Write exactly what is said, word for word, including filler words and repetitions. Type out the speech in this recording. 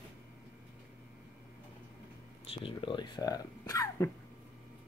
She's really fat.